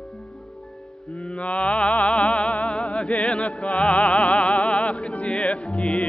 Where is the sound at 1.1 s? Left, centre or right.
Left.